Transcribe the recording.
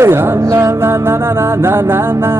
Na na na na na na na.